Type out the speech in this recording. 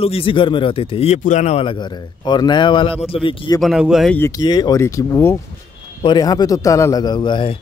लोग इसी घर में रहते थे। ये पुराना वाला घर है और नया वाला मतलब एक ये बना हुआ है, एक ये और एक वो। और यहाँ पे तो ताला लगा हुआ है।